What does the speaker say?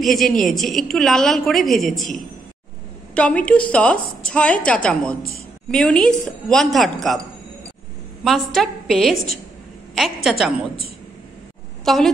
ভেজে নিয়েছি, একটু লাল লাল করে ভেজেছি। টমেটো সস 6 চা চামচ, mayonnaise 1/3 cup, mustard paste 1 চা চামচ। তাহলে।